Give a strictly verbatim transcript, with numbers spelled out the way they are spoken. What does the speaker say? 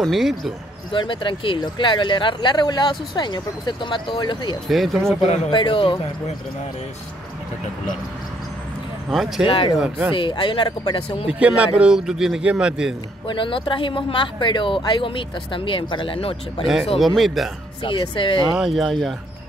Bonito. Duerme tranquilo, claro, le ha, le ha regulado su sueño porque usted toma todos los días. Sí, tomo Eso para los Pero- deportistas después de entrenar es espectacular. Ah, chévere, bacán. Claro, sí, hay una recuperación muscular. ¿Y qué más producto tiene? ¿Qué más tiene? Bueno, no trajimos más, pero hay gomitas también para la noche, para el Eh, insomnio. ¿Gomita? Sí, de C B D. Ah, ya, ya.